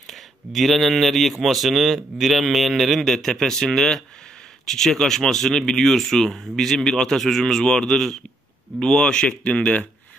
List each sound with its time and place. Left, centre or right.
0.0 s a man's voice: centre